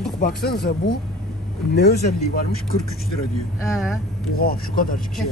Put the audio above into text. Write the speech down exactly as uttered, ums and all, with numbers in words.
Baksanıza, bu ne özelliği varmış? kırk üç lira diyor. Ee, Oha, şu kadarcık şey.